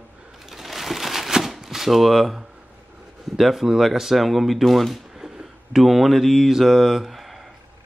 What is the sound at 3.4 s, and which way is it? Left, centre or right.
Speech, centre.